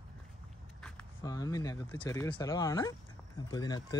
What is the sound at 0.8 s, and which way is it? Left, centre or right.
Speech, centre.